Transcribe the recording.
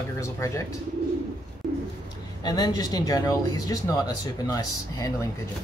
Grizzle project. And then just in general, he's just not a super nice handling pigeon.